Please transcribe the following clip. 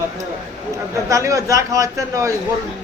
তাহলে যা খাওয়াচ্ছেন ওই গরু।